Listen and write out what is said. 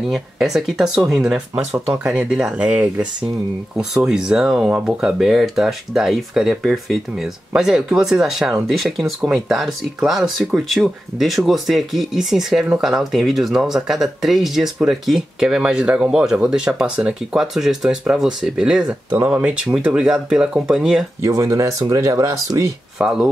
Essa aqui tá sorrindo, né? Mas faltou uma carinha dele alegre, assim, com um sorrisão, a boca aberta. Acho que daí ficaria perfeito mesmo. Mas é, o que vocês acharam? Deixa aqui nos comentários. E claro, se curtiu, deixa o gostei aqui e se inscreve no canal que tem vídeos novos a cada 3 dias por aqui. Quer ver mais de Dragon Ball? Já vou deixar passando aqui 4 sugestões pra você, beleza? Então, novamente, muito obrigado pela companhia. E eu vou indo nessa, um grande abraço e falou!